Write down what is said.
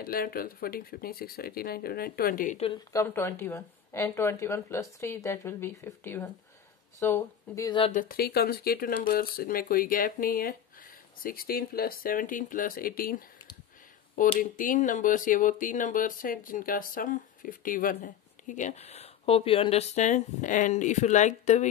11, 12, 14, 15, 16, 18, 19, 20. It will come 21, and 21 plus 3, that will be 51. So these are the three consecutive numbers, इनमें कोई gap नहीं है। 16 plus 17 plus 18, और इन तीन numbers, ये वो तीन नंबर्स हैं जिनका सम 51 है, ठीक है। Hope you understand, and if you like the